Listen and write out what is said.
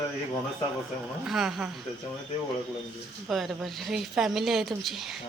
हे घोणस साप असं म्हणून. हां हां त्याच्यामुळे ते ओळखलं म्हणजे. बरं बरं, ही फॅमिली आहे तुमची.